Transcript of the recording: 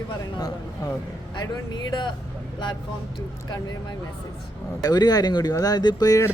പറയുന്ന ആളാണ്. I don't need a platform to convey my message. ഒരു കാര്യം കൂടി, അതായത് ഇപ്പോൾ ഈ.